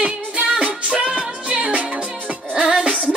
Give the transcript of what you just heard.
I don't trust you. I just.